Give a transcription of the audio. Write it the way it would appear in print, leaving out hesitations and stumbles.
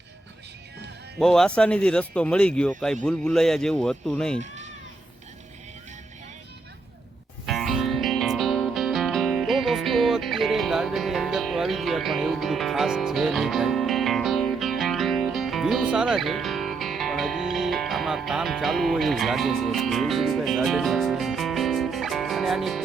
બહુ આસાનીથી રસ્તો મળી ગયો, કાંઈ ભૂલ ભૂલૈયા જેવું હતું નહીં. તો દોસ્તો, અત્યારે ગાર્ડનની અંદર તો આવી ગયા, પણ એવું બધું ખાસ છે નહીં કાંઈ. વ્યૂ સારા છે, પણ હજી આમાં કામ ચાલુ હોય એવું લાગે છે, એટલે એવું બધું કાંઈ ગાર્ડનમાં છે નહીં. અને આની